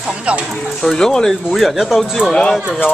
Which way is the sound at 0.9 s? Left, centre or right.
Centre.